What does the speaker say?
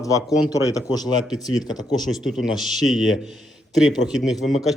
Два контури і також LED-підсвітка. Також ось тут у нас ще є три прохідних вимикача.